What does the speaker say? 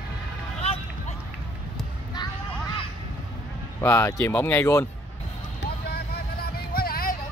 Và chuyền bóng ngay gôn.